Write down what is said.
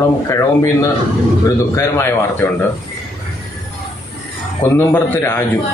കിഴകൊമ്പിന്ന് ഒരു ദുഃഖകരമായ വാർത്തയുണ്ട്. കുന്നുംപുറത്ത് രാജു.